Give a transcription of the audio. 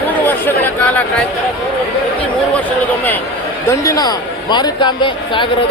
3 ವರ್ಷಗಳ ಕಾಲ ಕಾಯ್ತಾರೆ. ಪ್ರತಿ 3 ವರ್ಷಗಳಿಗೊಮ್ಮೆ ದಂಡಿನ ಮಾರಿಕಾಂಬೆ ಸಾಗರದ.